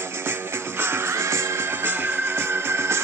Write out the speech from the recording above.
(no speech)